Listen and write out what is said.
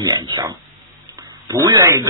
勉强，不愿意。